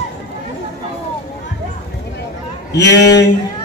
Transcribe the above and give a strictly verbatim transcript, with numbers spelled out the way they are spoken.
ये।